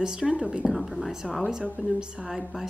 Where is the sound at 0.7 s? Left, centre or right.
Centre.